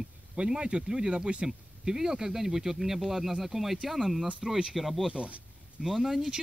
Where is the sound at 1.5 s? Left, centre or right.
Centre.